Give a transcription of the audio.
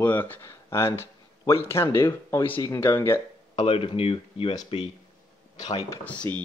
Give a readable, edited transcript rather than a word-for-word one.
Work. And what you can do, obviously you can go and get a load of new USB Type-C.